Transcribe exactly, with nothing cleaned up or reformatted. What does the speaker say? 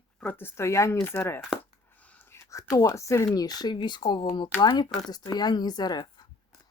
В протистоянні з Р Ф? Хто сильніший в військовому плані в протистоянні з Р Ф?